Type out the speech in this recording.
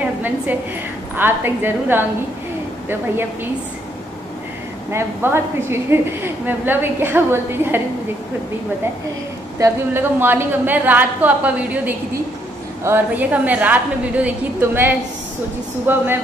Husband से आप तक ज़रूर आऊँगी। तो भैया प्लीज़, मैं बहुत खुशी हूँ। मैं ब्लॉग में क्या बोलती जा रही हूँ मुझे खुद नहीं पता है। तो अभी हम लोग मॉर्निंग, मैं रात को आपका वीडियो देखी थी और भैया का मैं रात में वीडियो देखी, तो मैं सोची सुबह मैं।